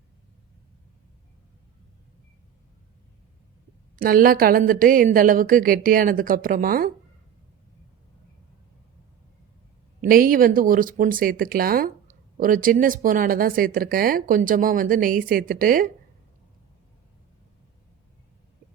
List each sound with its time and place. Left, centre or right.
3.9 s speech: right
10.0 s speech: right